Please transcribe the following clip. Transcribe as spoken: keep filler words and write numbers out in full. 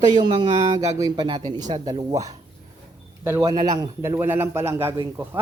Ito yung mga gagawin pa natin. Isa, dalawa. Dalawa na lang. Dalawa na lang pala ang gagawin ko.